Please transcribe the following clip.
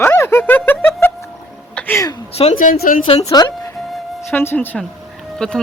শোন শোন শোন শোন শোন শোন শোন শোন, প্রথম।